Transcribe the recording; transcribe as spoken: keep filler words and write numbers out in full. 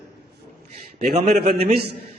Peygamber Efendimiz.